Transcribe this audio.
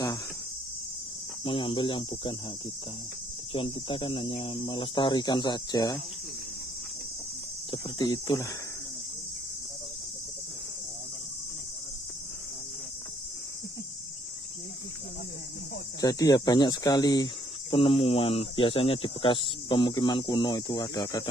Mengambil yang bukan hak kita. Tujuan kita kan hanya melestarikan saja. Seperti itulah. Jadi ya banyak sekali penemuan. Biasanya di bekas pemukiman kuno itu ada kadang.